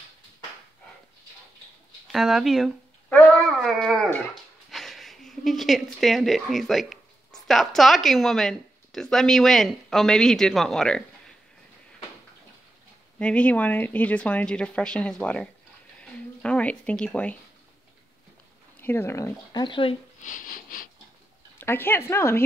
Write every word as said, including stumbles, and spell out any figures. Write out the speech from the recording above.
I love you. He can't stand it. He's like, stop talking, woman. Just let me win. Oh, maybe he did want water. Maybe he wanted, he just wanted you to freshen his water. All right, stinky boy. He doesn't really, actually, I can't smell him. He